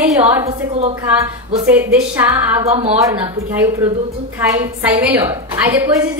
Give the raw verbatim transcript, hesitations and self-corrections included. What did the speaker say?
Melhor você colocar, você deixar a água morna, porque aí o produto cai, sai melhor. Aí depois de